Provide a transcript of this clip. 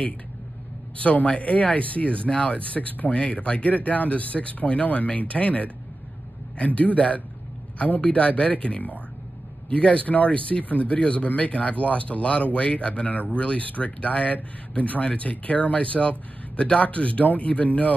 So my AIC is now at 6.8. If I get it down to 6.0 and maintain it and do that, I won't be diabetic anymore. You guys can already see from the videos I've been making, I've lost a lot of weight. I've been on a really strict diet, been trying to take care of myself. The doctors don't even know.